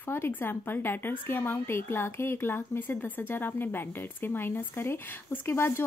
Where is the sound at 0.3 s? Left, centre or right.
Left.